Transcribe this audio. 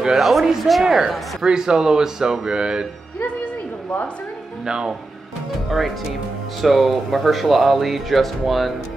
Good. Oh, and he's there. Free Solo is so good. He doesn't use any gloves or anything? No. All right, team. So Mahershala Ali just won.